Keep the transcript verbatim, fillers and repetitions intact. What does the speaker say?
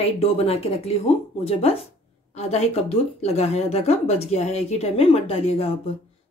Tight dough बना के रख ली हूँ। मुझे बस आधा ही कप दूध लगा है, आधा कप बच गया है। एक ही टाइम में मत डालिएगा आप।